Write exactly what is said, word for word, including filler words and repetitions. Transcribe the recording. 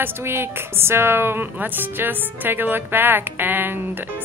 Last week, so let's just take a look back and